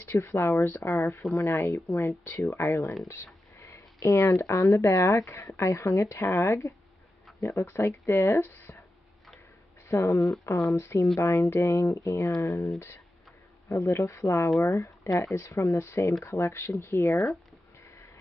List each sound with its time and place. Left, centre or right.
0.0 s speech: left
1.7 s speech: left
7.6 s speech: left
8.0 s speech: left
8.5 s a sound: left
9.8 s speech: left
10.8 s speech: left
13.7 s speech: left
13.9 s speech: left
17.8 s vehicle: left